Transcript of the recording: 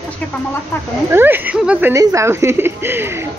Acho que é pra molar faca, não? Você nem sabe.